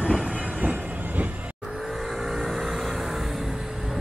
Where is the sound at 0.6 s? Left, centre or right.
Right.